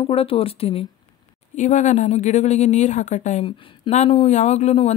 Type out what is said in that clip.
ಕೂಡ ತೋರಿಸ್ತೀನಿ. ಇವಾಗ ನಾನು ಗಿಡಗಳಿಗೆ ನೀರು ಹಾಕೋ ಟೈಮ್. ನಾನು ಯಾವಾಗಲೂ.